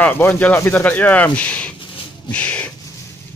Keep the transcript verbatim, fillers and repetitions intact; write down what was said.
Boncel hak pintar kali ya. Bish. Bish.